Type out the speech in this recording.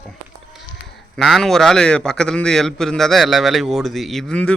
நானும் ஒரு ஆள் பக்கத்துலேருந்து ஹெல்ப் இருந்தால் தான் எல்லா வேலையும் ஓடுது. இருந்து.